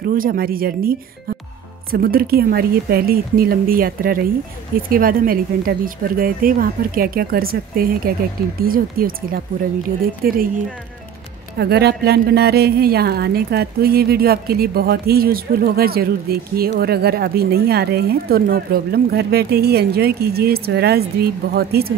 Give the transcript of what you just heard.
Cruise हमारी journey, समुद्र की हमारी ये पहली इतनी लंबी यात्रा रही। इसके बाद हम एलिफेंटा बीच पर गए थे। वहाँ पर क्या क्या कर सकते हैं, क्या क्या एक्टिविटीज़ होती है, उसके लिए आप पूरा वीडियो देखते रहिए। अगर आप प्लान बना रहे हैं यहाँ आने का तो ये वीडियो आपके लिए बहुत ही यूज़फुल होगा, ज़रूर देखिए। और अगर अभी नहीं आ रहे हैं तो नो प्रॉब्लम, घर बैठे ही एंजॉय कीजिए। स्वराज द्वीप बहुत ही सुंदर।